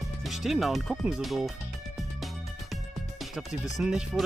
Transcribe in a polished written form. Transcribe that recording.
Sie stehen da und gucken so doof. Ich glaube, sie wissen nicht, wo